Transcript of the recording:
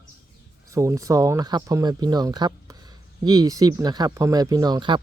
02นะครับพ่อแม่พี่น้องครับ20นะครับพ่อแม่พี่น้องครับ